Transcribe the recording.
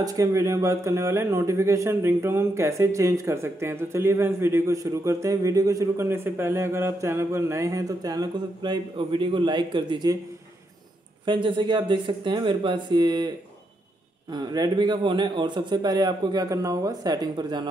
आज के हम वीडियो में बात करने वाले हैं नोटिफिकेशन रिंगटोन हम कैसे चेंज कर सकते हैं। तो चलिए फ्रेंड्स वीडियो को शुरू करते हैं। वीडियो को शुरू करने से पहले अगर आप चैनल पर नए हैं तो चैनल को सब्सक्राइब और वीडियो को लाइक कर दीजिए। फ्रेंड्स जैसे कि आप देख सकते हैं मेरे पास ये रेडमी का फ़ोन है और सबसे पहले आपको क्या करना होगा, सेटिंग पर जाना।